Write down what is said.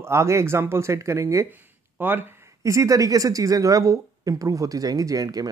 आगे example set करेंगे और इसी तरीके से चीज़ें जो है वो इम्प्रूव होती जाएंगी J&K में।